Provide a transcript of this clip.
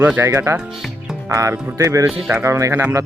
পুরো জায়গাটা আর ঘুরতেই বেরোছি, তার কারণ এখানে আমরা।